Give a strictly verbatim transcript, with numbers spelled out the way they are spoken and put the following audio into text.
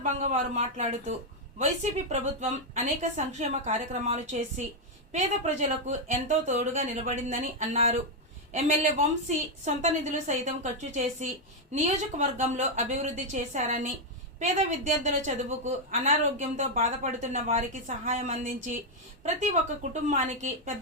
సందర్భంగా వారు మాట్లాడుతూ వైసీపీ ప్రభుత్వం అనేక సంక్షేమ కార్యక్రమాలు చేసి పేద ప్రజలకు ఎంతో తోడుగా నిలబడిందని అన్నారు. ఎమ్మెల్యే వంశీ సొంత నిధులు సైతం ఖర్చు చేసి నియోజకవర్గంలో అభివృద్ధి చేశారని, పేద విద్యార్థుల చదువుకు, అనారోగ్యంతో బాధపడుతున్న వారికి సహాయం అందించి ప్రతి ఒక్క కుటుంబానికి పెద్ద.